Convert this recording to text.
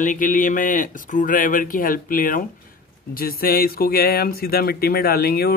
के लिए मैं स्क्रू ड्राइवर की हेल्प ले रहा हूँ, जिससे इसको क्या है हम सीधा मिट्टी में डालेंगे।